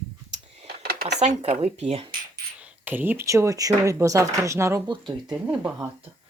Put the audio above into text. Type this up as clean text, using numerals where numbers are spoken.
А Санька вип'є кріпчого чогось, бо завтра ж на роботу йти небагато.